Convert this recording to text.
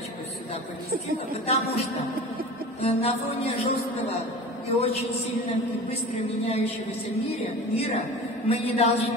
Сюда поместила, потому что на фоне жесткого и очень сильно и быстро меняющегося мира мы не должны.